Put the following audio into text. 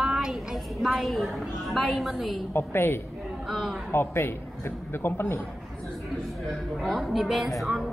Buy money. Oh, pay. Oh, pay. The company. Oh, depends on.